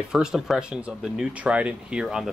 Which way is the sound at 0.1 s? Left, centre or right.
Centre.